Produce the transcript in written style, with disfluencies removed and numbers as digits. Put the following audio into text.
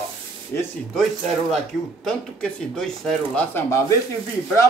Esses dois celulares aqui, o tanto que esses dois celulares sambavam. Vê se vibrava.